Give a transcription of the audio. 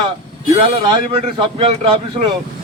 ఈవేళ Rajahmundry sub collector ఆఫీసులో.